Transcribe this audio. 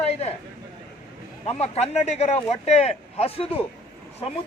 ಇದೆ. ನಮ್ಮ ಕನ್ನಡಿಗರ ಹೊಟ್ಟೆ ಹಸಿದು ಸಮುದ್ರ.